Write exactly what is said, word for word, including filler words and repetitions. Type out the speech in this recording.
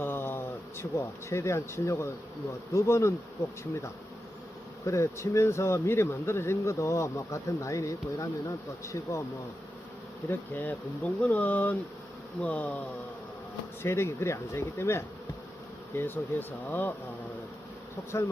어, 치고 최대한 치려고 뭐 두 번은 꼭 칩니다. 그래 치면서 미리 만들어진 것도 뭐 같은 라인에 있고 이러면은 또 치고 뭐 이렇게 분봉근은 뭐 세력이 그리 안 세기 때문에 계속해서 어, 톡살만.